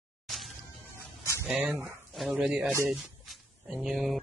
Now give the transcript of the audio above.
And I already added a new